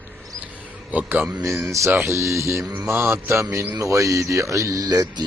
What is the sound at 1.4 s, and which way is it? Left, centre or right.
Speech, right.